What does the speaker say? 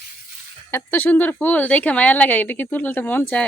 এত সুন্দর ফুল দেখে মায়া লাগে, এটা কি তুলতে মন চায়।